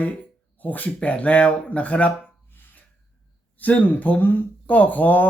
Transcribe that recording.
2568 แล้วนะครับ ซึ่งผมก็ขอ